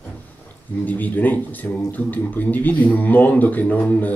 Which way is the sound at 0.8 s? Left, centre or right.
Left.